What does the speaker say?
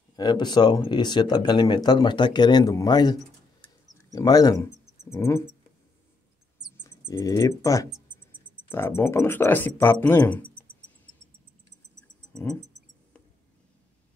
É, pessoal, esse já tá bem alimentado, mas tá querendo mais. Mais, não? Epa! Tá bom pra não estourar esse papo, né?